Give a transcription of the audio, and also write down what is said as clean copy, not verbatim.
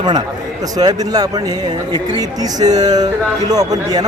म्हणा, तर सोयाबीनला आपण हे एकरी 30 किलो आपण बियाणं.